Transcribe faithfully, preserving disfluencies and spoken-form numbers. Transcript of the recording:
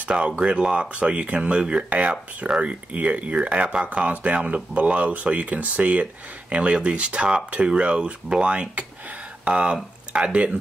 Install Gridlock so you can move your apps or your, your app icons down to below so you can see it, and leave these top two rows blank. Um, I didn't.